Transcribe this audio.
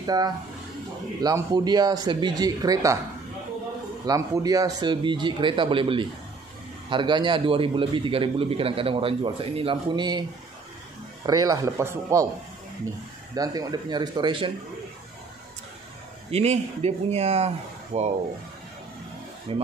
Kita lampu dia sebiji kereta. Lampu dia sebiji kereta boleh beli. Harganya 2000 lebih, 3000 lebih kadang-kadang orang jual. So ini lampu ni rare lah. Lepas tu wow. Ni. Dan tengok dia punya restoration. Ini dia punya wow.